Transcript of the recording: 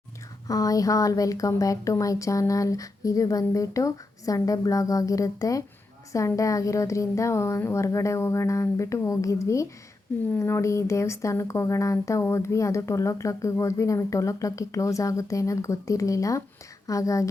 Hi all, welcome back to my channel. ಇದು ಬಂದುಬಿಟ್ಟು Sunday blog ಆಗಿರುತ್ತೆ. ಸಂಡೇ ಆಗಿರೋದ್ರಿಂದ ಹೊರಗಡೆ ಹೋಗೋಣ ಅಂದ್ಬಿಟ್ಟು ಹೋಗಿದ್ವಿ. ನೋಡಿ, ದೇವಸ್ಥಾನಕ್ಕೆ ಹೋಗೋಣ ಅಂತ ಹೋದ್ವಿ. ಅದು 12 ಓ ಕ್ಲಾಕಿಗೆ ಹೋದ್ವಿ. ನಮಗೆ 12 ಓ ಕ್ಲಾಕಿಗೆ ಕ್ಲೋಸ್ ಆಗುತ್ತೆ ಅನ್ನೋದು ಗೊತ್ತಿರಲಿಲ್ಲ. ಹಾಗಾಗಿ.